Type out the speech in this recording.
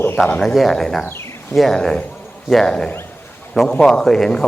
ต่ำนะแย่เลยนะแย่เลยแย่เลย หลวงพ่อเคยเห็นเขา